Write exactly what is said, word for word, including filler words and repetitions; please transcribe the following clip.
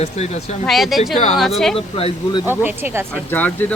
Bracelet আছে, আমি প্রত্যেকটা ভাইয়াদের জন্য আছে। আলাদা আলাদা প্রাইস বলে দিব। ওকে, ঠিক আছে। আর যার যেটা।